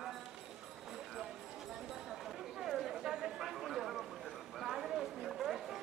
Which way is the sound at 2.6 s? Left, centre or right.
Centre.